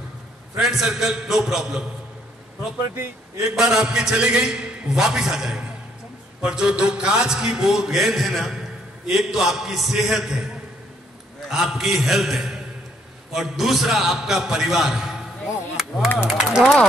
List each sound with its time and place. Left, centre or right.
0.6 s a man's voice: centre
3.5 s a man's voice: centre